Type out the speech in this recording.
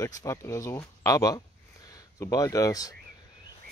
6 Watt oder so. Aber sobald das